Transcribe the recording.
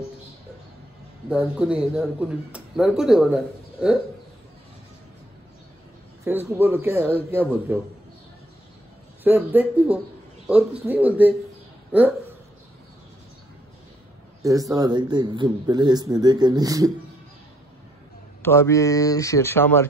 नानकुनी नानकुनी नानकुनी होना। फिर इसको बोलो क्या क्या बोलते हो? सिर्फ देखते हो और कुछ नहीं बोलते। हाँ? इस तरह देखते कि पहले इसने देखे नहीं। तो अभी शेरशाह।